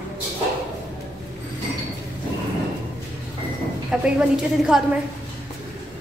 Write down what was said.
आपको एक बार नीचे से दिखा दूँ मैं।